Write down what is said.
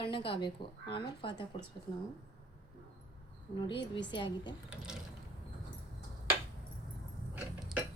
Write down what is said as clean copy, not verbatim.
ತಣ್ಣಗಾಗಬೇಕು, ಆಮೇಲೆ ಫಾತ್ಯ ಕೊಡಿಸ್ಬೇಕು ನಾವು. ನೋಡಿ, ಇದು ಬಿಸಿ ಆಗಿದೆ.